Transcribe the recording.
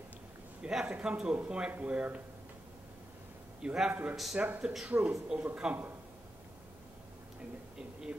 You have to come to a point where you have to accept the truth over comfort. And you